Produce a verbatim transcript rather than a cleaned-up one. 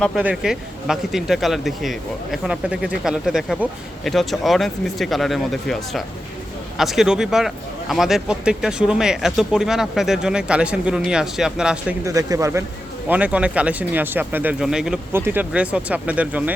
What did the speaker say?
আপনাদেরকে বাকি তিনটা কালার দেখিয়ে দিব। এখন আপনাদেরকে যে কালারটা দেখাবো এটা হচ্ছে অরেঞ্জ মিষ্টি কালারের মধ্যে ভিউয়ার্সরা। আজকে রবিবার আমাদের প্রত্যেকটা শোরুমে এত পরিমাণ আপনাদের জন্য কালেকশনগুলো নিয়ে আসছে, আপনারা আসলে কিন্তু দেখতে পারবেন অনেক অনেক কালেকশন নিয়ে আসছে আপনাদের জন্য। এগুলো প্রতিটা ড্রেস হচ্ছে আপনাদের জন্য।